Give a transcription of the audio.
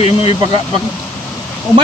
Imo.